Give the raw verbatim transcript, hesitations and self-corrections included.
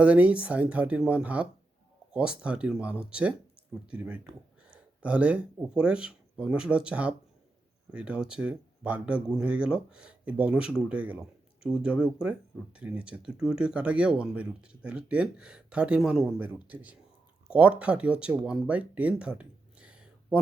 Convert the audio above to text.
জানি সাইন থার্টির মান হাফ, কস থার্টির মান হচ্ছে root three by two. তাহলে উপরের ভগ্নাংশটা হচ্ছে হাফ, এটা হচ্ছে ভাগটা গুণ হয়ে গেল, এই ভগ্নাংশটা উল্টে গেল, টু যাবে উপরে, রুট থ্রি নিচে। তো টু টু কাটা গিয়ে one by root three. তাহলে টেন থার্টির মান one by root three, cot thirty হচ্ছে one by tan thirty.